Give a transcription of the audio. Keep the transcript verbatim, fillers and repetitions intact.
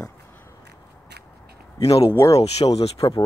You know, the world shows us preparation.